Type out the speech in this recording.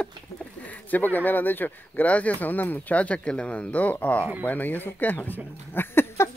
Sí, porque me han dicho, gracias a una muchacha que le mandó. Ah, bueno, ¿y eso qué?